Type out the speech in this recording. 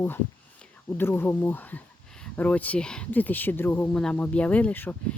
У другому році, 2002-му нам об'явили, що